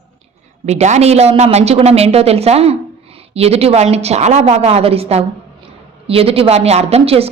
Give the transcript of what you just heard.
బిడ్డా, నీలో ఉన్న మంచి గుణం ఏంటో తెలుసా? ఎదుటి వాళ్ళని చాలా బాగా ఆదరిస్తావు. ఎదుటి వారిని అర్థం.